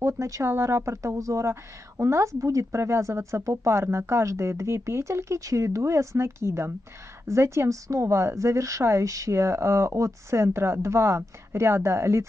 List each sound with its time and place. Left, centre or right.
0.0 s speech: right